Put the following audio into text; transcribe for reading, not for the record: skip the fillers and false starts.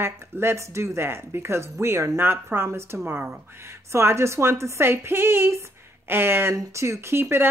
Let's do that because we are not promised tomorrow. So I just want to say peace and to keep it up.